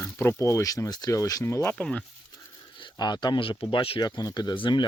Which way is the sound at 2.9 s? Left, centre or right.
Left.